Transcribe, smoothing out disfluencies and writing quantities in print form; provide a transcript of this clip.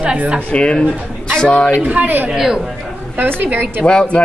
Inside. Cut it. Ew. That must be very difficult. Well, no,